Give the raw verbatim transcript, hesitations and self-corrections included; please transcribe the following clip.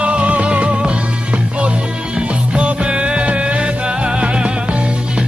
Od uspomena.